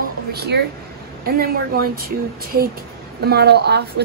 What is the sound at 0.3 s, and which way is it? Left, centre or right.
A woman's voice, right.